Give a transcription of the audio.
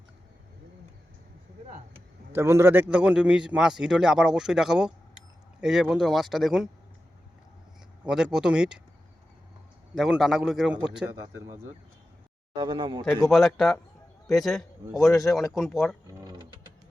তো বন্ধুরা দেখতে থাকুন, যদি মাছ হিট হলে আবার অবশ্যই দেখাবো। এই যে বন্ধুরা মাছটা দেখুন, আমাদের প্রথম হিট। দেখুন ডানাগুলো কীরকম করছে। দাঁতের মাঝে যাবে না। তাই গোপাল একটা পেয়েছে অবশেষে অনেকক্ষণ পর।